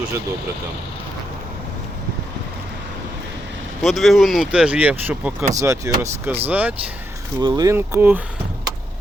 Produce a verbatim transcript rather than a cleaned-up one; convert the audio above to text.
Дуже добре там. По двигуну теж є що показати і розказати. Хвилинку.